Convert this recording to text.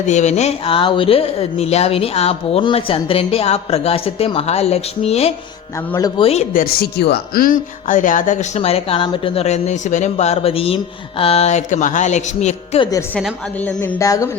ദേവനെ, ആ ഒരു നിലാവിനെ, ആ പൂർണ്ണചന്ദ്രന്റെ ആ പ്രകാശത്തെ, മഹാലക്ഷ്മിയെ നമ്മൾ പോയി ദർശിക്കുക. അത് രാധാകൃഷ്ണന്മാരെ കാണാൻ പറ്റുമെന്ന് പറയുന്നത് ശിവനും പാർവതിയും ഒക്കെ മഹാലക്ഷ്മിയൊക്കെ ദർശനം അതിൽ നിന്നുണ്ടാകും.